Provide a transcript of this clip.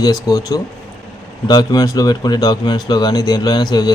చేసుకోవచ్చు. డాక్యుమెంట్స్లో పెట్టుకుంటే డాక్యుమెంట్స్లో కానీ దేంట్లో అయినా సేవ్.